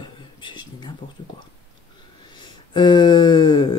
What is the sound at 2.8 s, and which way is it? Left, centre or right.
Speech, centre.